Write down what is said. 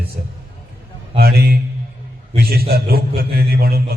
आणि विशेषतः लोकप्रतिनिधी म्हणून.